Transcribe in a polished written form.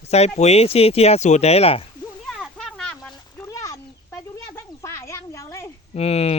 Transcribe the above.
ใส่ปุ๋ยสี่เทียสูตรใดล่ะ ยูเรียทางน้ำมันยูเรียอันแต่ยูเรียทั้งฟ้าอย่างเดียวเลย อืม